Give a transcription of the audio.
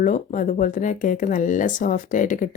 അതുപോലെ തന്നെ കേക്ക് നല്ല സോഫ്റ്റായിട്ട് കിട്ടാൻ.